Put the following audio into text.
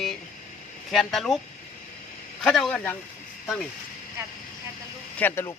แคนตาลูป เขาเจ้าเอิ้นหยังทางนี้ แคนตาลูป แคนตาลูป